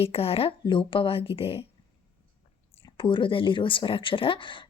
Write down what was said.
ಏಕಾರ ಲೋಪವಾಗಿದೆ. ಪೂರ್ವದಲ್ಲಿರುವ ಸ್ವರಾಕ್ಷರ.